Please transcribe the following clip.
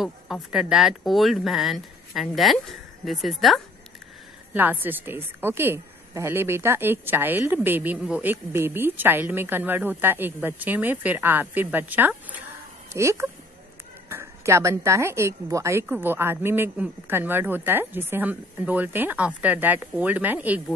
After that old man, and then this is the last stage. Okay, पहले बेटा एक child baby, वो एक बेबी child में कन्वर्ट होता है, एक बच्चे में, फिर बच्चा एक क्या बनता है, एक वो आदमी में कन्वर्ट होता है जिसे हम बोलते हैं after that old man, एक।